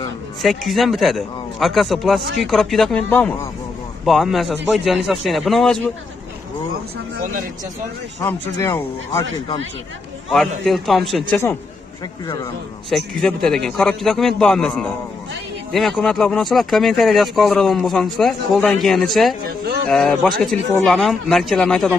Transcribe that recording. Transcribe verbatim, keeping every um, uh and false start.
sakkiz yuz dan bitadi. Arkasi plastik, коробка dokument bormi? Bor, bor, bor. Bor, hammasi bor, идеальный состояние. Bu nima bu? Tamchi degan u, Artel tamchi. Artel Tomchi necha so'm? sakkiz yuz beramiz. sakkiz yuz bitadi ekan. Коробка dokument bor hammasida. Demak, hurmatli obunachilar, kommentariyada yozib qoldiradigan bo'lsangizlar, qo'ldan kelganicha e, boshqa telefonlarni ham markalarni aytadigan.